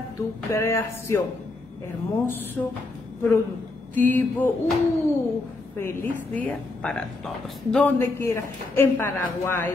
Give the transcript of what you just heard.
Tu creación. Hermoso, productivo. Feliz día para todos. Donde quiera, en Paraguay.